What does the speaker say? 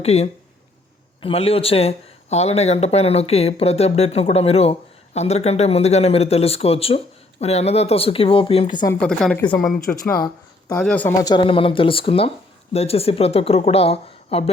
మళ్ళీ వచ్చే ఆలనే గంట పైన నొక్కి ప్రతి అప్డేట్ను కూడా మీరు అందరికంటే ముందుగానే మీరు తెలుసుకోవచ్చు. మరి అన్నదాత సుఖీభవ పిఎం కిసాన్ పథకానికి సంబంధించి వచ్చిన తాజా సమాచారాన్ని మనం తెలుసుకుందాం. దయచేసి ప్రతి ఒక్కరు కూడా అప్డేట్.